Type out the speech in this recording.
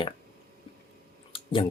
อย่าง